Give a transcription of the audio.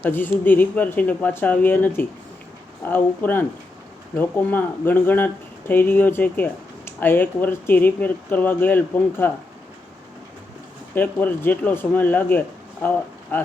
હજી સુધી રિપેર થઈને પાછા આવ્યા નથી. આ ઉપરાંત લોકોમાં ગણગણાટ થઈ રહ્યો છે કે આ એક વર્ષથી રિપેર કરવા ગયેલ પંખા એક વર્ષ જેટલો સમય લાગે આ.